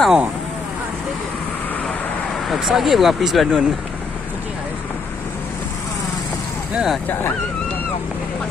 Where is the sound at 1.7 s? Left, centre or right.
Centre.